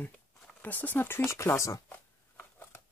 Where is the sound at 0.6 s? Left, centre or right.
Left.